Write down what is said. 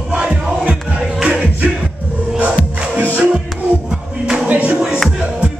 Why you on it like that? Yeah. 'Cause you ain't move how we move. You ain't step.